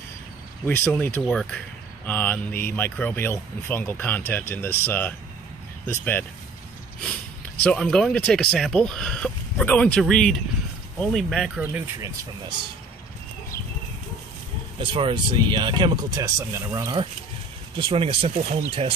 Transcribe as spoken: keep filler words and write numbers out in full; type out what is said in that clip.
We still need to work on the microbial and fungal content in this, uh, this bed. So I'm going to take a sample. We're going to read only macronutrients from this. As far as the uh, chemical tests I'm gonna run are, just running a simple home test.